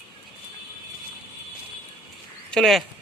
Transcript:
চলে।